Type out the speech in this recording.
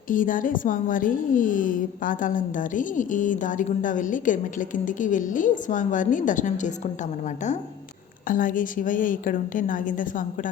ఈ దారి స్వామివారి పాతాళం దారి. ఈ దారి గుండా వెళ్ళి మెట్ల కిందికి వెళ్ళి స్వామివారిని దర్శనం చేసుకుంటామన్నమాట. అలాగే శివయ్య ఇక్కడ ఉంటే నాగేంద్ర స్వామి కూడా.